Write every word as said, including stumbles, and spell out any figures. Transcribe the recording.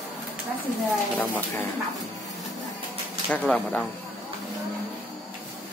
Mật ong bạc hà, các loại mật ong.